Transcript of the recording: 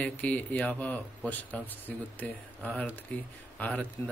ದೇಹಕ್ಕೆ ಯಾವ ಪೋಷಕಾಂಶ ಸಿಗುತ್ತೆ ಆಹಾರದಲ್ಲಿ, ಆಹಾರದಿಂದ.